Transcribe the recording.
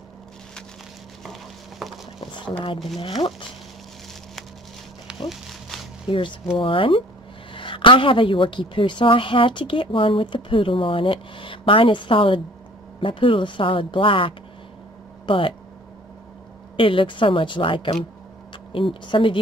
I can slide them out. Okay. Here's one. I have a Yorkipoo, so I had to get one with the poodle on it. Mine is solid, my poodle is solid black, but it looks so much like them. And some of you